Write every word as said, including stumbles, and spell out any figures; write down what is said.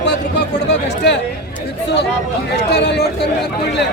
ಇಪ್ಪತ್ತು ರೂಪಾಯಿ ಕೊಡ್ಬೇಕಷ್ಟೇ fix. ಎಷ್ಟಾರ load ತಂದು ಮಾಡ್ಕೊಳ್ಳಿ.